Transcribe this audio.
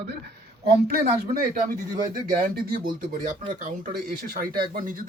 Complain আসবে না, এটা আমি দিদিভাইদের গ্যারান্টি দিয়ে বলতে পারি। আপনারা কাউন্টারে এসে শাড়িটা একবার নিজেদের।